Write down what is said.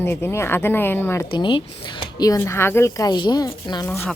ಬಂದಿದ್ದೀನಿ. ಅದನ್ನು ಏನು ಮಾಡ್ತೀನಿ, ಈ ಒಂದು ಹಾಗಲಕಾಯಿಗೆ ನಾನು.